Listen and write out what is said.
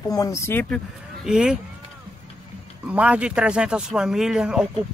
Para o município e mais de 300 famílias.